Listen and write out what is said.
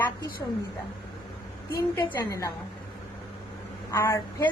Lucky Sangeeta, তিনটে channel আমার। আর।